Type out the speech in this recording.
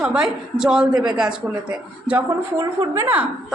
সবাই জল দেবে গাছগুলোতে, যখন ফুল ফুটবে না।